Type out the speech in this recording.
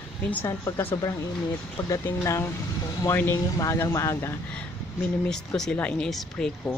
Minsan pagka sobrang init, pagdating ng morning, maagang maaga, minimist ko sila, ini-spray ko.